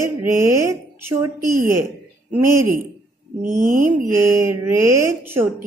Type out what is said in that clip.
रे छोटी ये मेरी, मीम ये रे छोटी।